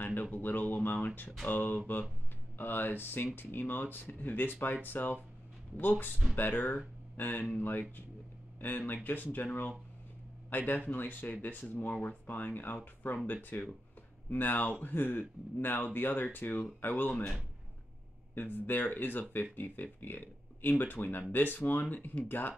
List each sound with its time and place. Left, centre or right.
0.0 s a sound: left
1.0 s speech: left
12.0 s speech: left
18.3 s speech: left